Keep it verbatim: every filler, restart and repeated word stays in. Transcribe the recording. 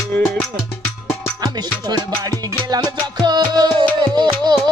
আমি শ্বশুর বাড়ি গেলাম যখন।